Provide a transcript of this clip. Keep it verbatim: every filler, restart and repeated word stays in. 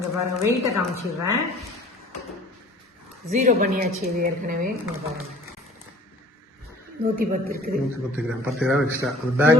இங்கே பாருங்க, வெயிட்டை காமிச்சிடுறேன். ஜீரோ பண்ணியாச்சு இது ஏற்கனவே. இங்கே பாருங்க, நூற்றி பத்து இருக்குது. நூற்றி பத்து கிராம், பத்து கிராம் எக்ஸ்ட்ரா அந்த பேக்.